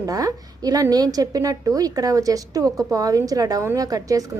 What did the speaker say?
ఇలా నేను చెప్పినట్టు ఇక్కడ జస్ట్ ఒక పావు ఇంచు ఇలా డౌన్గా కట్ చేసుకున్న.